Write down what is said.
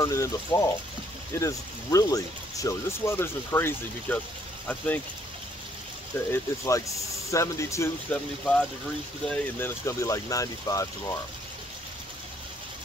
Turning into fall. It is really chilly. This weather's been crazy because I think it's like 72, 75 degrees today, and then it's going to be like 95 tomorrow.